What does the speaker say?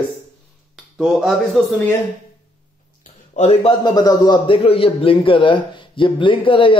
तो आप इसको सुनिए। और एक बात मैं बता दूं, आप देख रहे हो ये ब्लिंक कर रहा है, ये ब्लिंक कर रहा है।